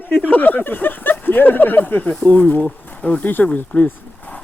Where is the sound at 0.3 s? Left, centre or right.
Left.